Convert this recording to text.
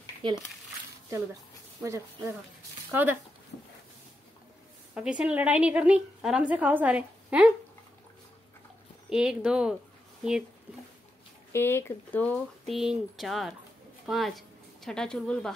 ये ले, चलो उधर, उधर उधर खाओ, खाओ उधर। अब किसी ने लड़ाई नहीं करनी, आराम से खाओ सारे, हैं। एक दो, ये 1 2 3 4 5, छठा चुलबुल।